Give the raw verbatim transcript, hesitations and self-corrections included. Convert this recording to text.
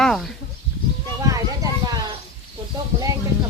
จะว่าได้จันว่าฝนตกบ่แรงจะ